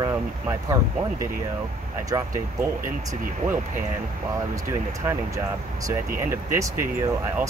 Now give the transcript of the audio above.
From my part 1 video, I dropped a bolt into the oil pan while I was doing the timing job. So at the end of this video, I also